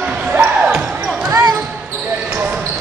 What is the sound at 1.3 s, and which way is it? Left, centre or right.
Basketball bounce, right.